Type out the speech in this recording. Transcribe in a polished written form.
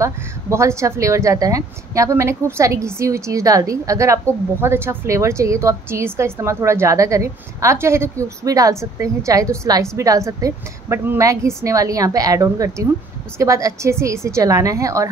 बहुत अच्छा फ्लेवर जाता है। यहाँ पे मैंने खूब सारी घिसी हुई चीज़ डाल दी। अगर आपको बहुत अच्छा फ्लेवर चाहिए तो आप चीज़ का इस्तेमाल थोड़ा ज़्यादा करें। आप चाहे तो क्यूब्स भी डाल सकते हैं, चाहे तो स्लाइस भी डाल सकते हैं, बट मैं घिसने वाली यहाँ पे ऐड ऑन करती हूँ। उसके बाद अच्छे से इसे चलाना है और।